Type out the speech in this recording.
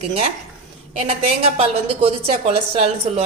ஏன்னா தேங்காய் பால் வந்து கொதிச்சா கொலஸ்ட்ரால்னு சொல்லுவாங்க.